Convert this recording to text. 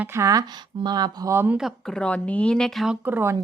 นะคะ มาพร้อมกับกลอนนี้นะคะกลอน